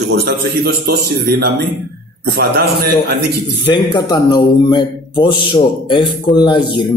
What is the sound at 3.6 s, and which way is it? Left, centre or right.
A man's voice, centre.